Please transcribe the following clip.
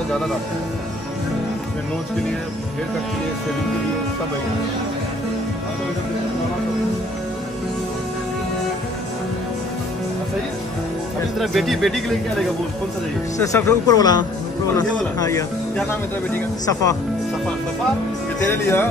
ज़्यादा डालते हैं। इसमें नोज के लिए, हेयर कट के लिए, शेविंग के लिए सब है। सही है। अभी तेरा बेटी के लिए क्या लेगा बोल, कौन सा चाहिए? सर सबसे ऊपर वाला। हाँ, ऊपर वाला। ये वाला? हाँ, ये। क्या नाम है तेरा बेटी का? सफा। सफा, सफा ये तेरे लिए।